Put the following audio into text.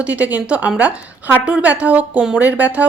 পদ্ধতিতে কিন্তু আমরা হাঁটুর ব্যথা হোক, কোমরের ব্যথা।